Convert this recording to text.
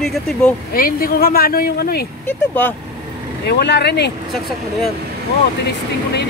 Negative oh. Eh, hindi ko nga maano yung ano eh. Ito ba? Eh, wala rin eh. Saksak mo na yan. Oo, tinisting ko na yun.